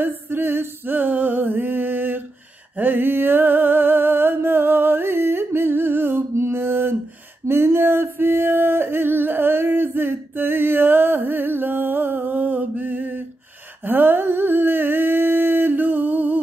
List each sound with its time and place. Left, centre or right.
0.0 s music: right
7.4 s a sound: right
13.8 s humming: right